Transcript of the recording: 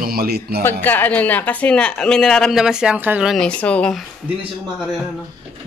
Nung maliit na. Pagka ano na, kasi na, may nararamdaman si Uncle Ron eh. So, Hindi na siya kumakarera, no?